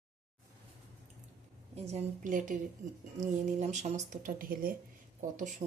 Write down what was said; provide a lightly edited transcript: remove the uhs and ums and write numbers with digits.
এই যে আমি প্লেটে নিয়ে নিলাম সমস্তটা ঢেলে, কত।